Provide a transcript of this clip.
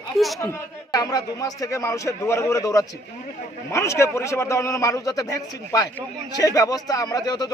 কিস্কু। আমরা 2 মাস থেকে মানুষের দুয়ারে দুয়ারে দৌড়াচ্ছি, মানুষকে পরিষেবা দেওয়ার জন্য, মানুষ যাতে ভ্যাকসিন পায় সেই ব্যবস্থা আমরা যেহেতু।